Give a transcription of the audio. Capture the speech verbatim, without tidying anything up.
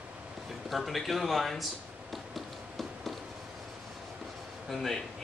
In perpendicular lines, then they